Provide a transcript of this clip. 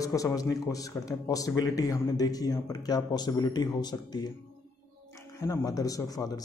इसको समझने की कोशिश करते हैं। पॉसिबिलिटी हमने देखी यहाँ पर क्या पॉसिबिलिटी हो सकती है, है ना, मदर्स और फादर्स।